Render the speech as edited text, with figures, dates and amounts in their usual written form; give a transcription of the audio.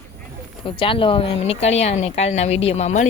તો ચાલો હવે અમે નીકળ્યા અને કાલના વિડીયોમાં મળી.